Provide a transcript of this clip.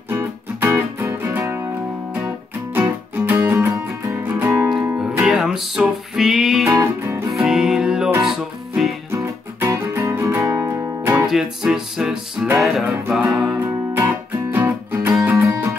Wir haben so viel philosophiert und jetzt ist es leider wahr.